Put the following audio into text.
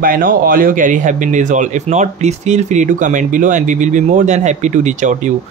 By now all your queries have been resolved. If not, please feel free to comment below and we will be more than happy to reach out to you.